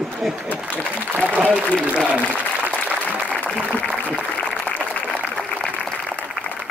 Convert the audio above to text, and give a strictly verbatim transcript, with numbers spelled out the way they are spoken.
Asanteni sana.